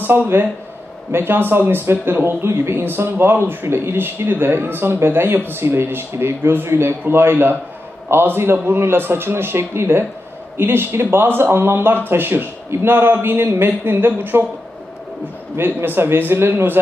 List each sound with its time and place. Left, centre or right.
0.0 s speech: right
15.5 s speech: right